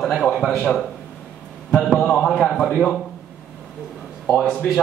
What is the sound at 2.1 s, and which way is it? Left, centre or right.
Speech, centre.